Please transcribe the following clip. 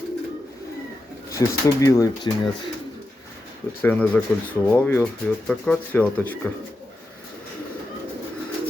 Чисто білий птінець. Це я не закольцював його. І от така цяточка.